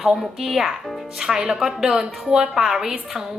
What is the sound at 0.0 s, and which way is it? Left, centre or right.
A woman's voice, centre.